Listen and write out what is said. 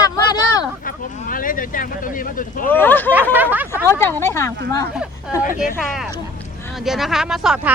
มาเด้อ ครับผมมาเลยเดี๋ยวจ้างมาตัวนี้มาตัว เอาจากในห่างสิมา โอเคค่ะ เดี๋ยวนะคะมาสอบถาม